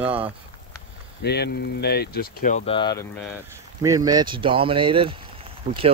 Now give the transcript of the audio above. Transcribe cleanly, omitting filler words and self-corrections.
Off. Me and Nate just killed that, and Mitch. Me and Mitch dominated. We killed.